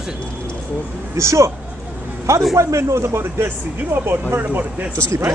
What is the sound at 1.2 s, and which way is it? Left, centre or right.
Speech, right.